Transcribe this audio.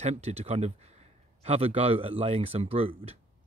Tempted to kind of have a go at laying some brood.